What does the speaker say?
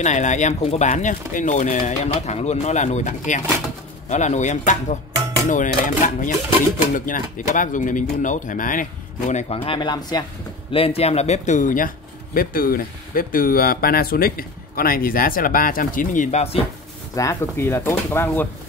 Cái này là em không có bán nhá. Cái nồi này em nói thẳng luôn, nó là nồi tặng kèm. Đó là nồi em tặng thôi. Cái nồi này là em tặng thôi nhá. Kính cường lực như này thì các bác dùng này mình đun nấu thoải mái này. Nồi này khoảng 25 cm. Lên cho em là bếp từ nhá. Bếp từ này, bếp từ Panasonic này. Con này thì giá sẽ là 390.000 bao ship. Giá cực kỳ là tốt cho các bác luôn.